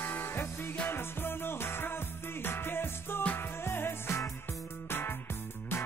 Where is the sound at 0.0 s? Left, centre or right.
Left.